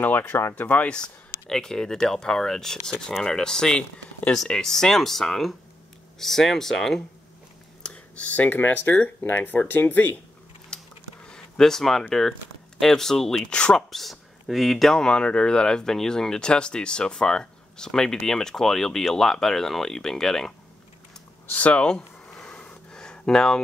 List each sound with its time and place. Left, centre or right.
0.0 s speech: left
0.3 s speech: left
0.6 s speech: left
0.8 s speech: centre
7.8 s speech: left
10.7 s a sound: centre
12.1 s speech: centre
13.5 s speech: left
13.7 s speech: centre
21.5 s speech: left
21.8 s a sound: centre